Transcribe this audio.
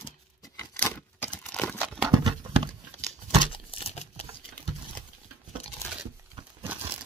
(no speech)